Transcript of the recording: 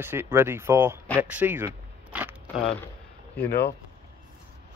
Ready for next season. You know.